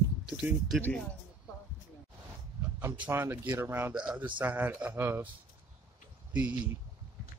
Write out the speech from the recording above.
I'm trying to get around the other side of the